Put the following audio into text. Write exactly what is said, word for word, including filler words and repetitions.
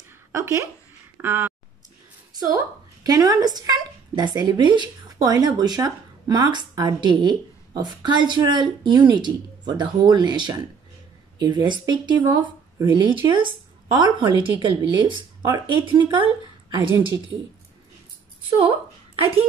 Okay. Uh, so, can you understand? The celebration of Poila Boishakh marks a day of cultural unity for the whole nation, irrespective of religious or political beliefs or ethnical identity. So, I think.